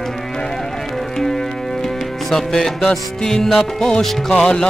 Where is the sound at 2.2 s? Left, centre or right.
Centre.